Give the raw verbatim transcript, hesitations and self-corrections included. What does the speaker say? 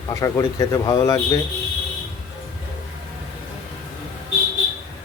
আশা করি খেতে ভালো লাগবে।